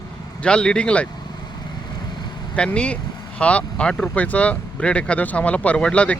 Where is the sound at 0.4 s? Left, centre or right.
Centre.